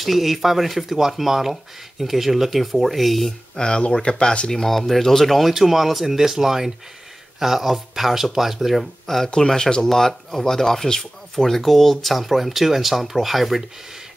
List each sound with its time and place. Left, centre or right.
0.0 s speech: centre
3.5 s speech: left
4.5 s speech: centre
5.5 s speech: centre
9.0 s speech: centre